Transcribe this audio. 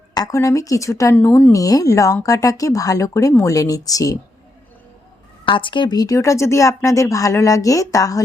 এখন আমি কিছুটা নুন নিয়ে লঙ্কাটাকে ভালো করে মলে নিচ্ছি। আজকের ভিডিওটা যদি আপনাদের ভালো লাগে তাহলে।